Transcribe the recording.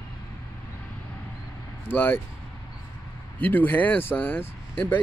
Like, you do hand signs in